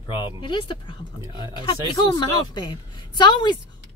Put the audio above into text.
Problem. It is the problem. Yeah, I say big old mouth, babe. It's always.